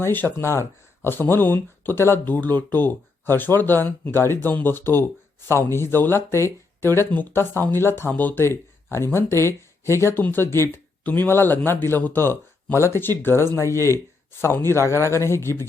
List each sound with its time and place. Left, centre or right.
0.0 s speech: left
0.3 s speech: left
8.4 s speech: left